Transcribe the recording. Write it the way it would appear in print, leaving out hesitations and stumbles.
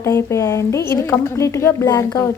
అయిపోయాయండి. ఇది కంప్లీట్గా బ్లాక్గా.